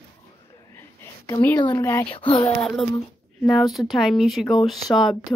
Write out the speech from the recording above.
Come here, little guy. Now's the time you should go sub to.